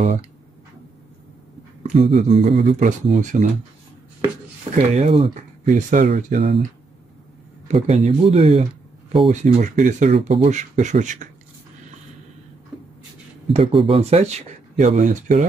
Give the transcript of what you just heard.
Вот в этом году проснулась она. Такая яблонька. Пересаживать я, наверное, пока не буду ее. По осени, может, пересажу побольше в горшочек. Вот такой бонсайчик, яблоня спираль.